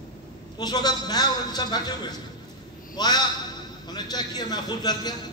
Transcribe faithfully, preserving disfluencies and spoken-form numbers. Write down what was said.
उस वक्त मैं और अली साहब बैठे हुए थे। वो आया, हमने चेक किया, मैं खुद डर गया।